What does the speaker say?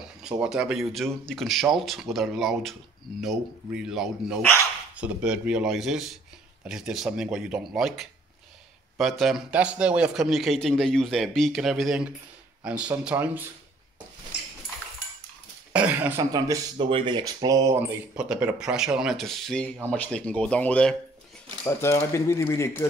So whatever you do, you can shout with a loud no, really loud no, so the bird realizes that it did something what you don't like. But that's their way of communicating. They use their beak and everything. And sometimes this is the way they explore, and they put a bit of pressure on it to see how much they can go down with it. But I've been really, really good.